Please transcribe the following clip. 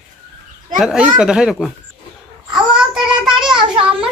Sir, আইউক্কা, দেখাই রাখুন। আও, আও, তাড়াতাড়ি আও, আমার